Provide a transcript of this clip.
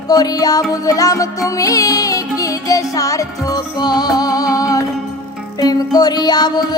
করিয়া বুঝলাম তুমি কি যে স্বার্থপর, প্রেম করিয়া।